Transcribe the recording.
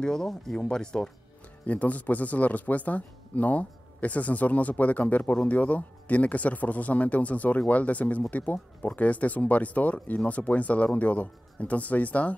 Diodo y un varistor. Y entonces pues esa es la respuesta. No, ese sensor no se puede cambiar por un diodo. Tiene que ser forzosamente un sensor igual de ese mismo tipo, porque este es un varistor y no se puede instalar un diodo. Entonces ahí está.